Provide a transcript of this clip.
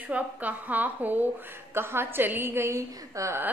आप कहाँ हो, कहाँ चली गई?